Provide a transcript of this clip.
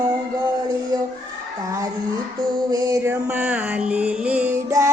ગળિયો, તારી તુવેરમાં લીલી.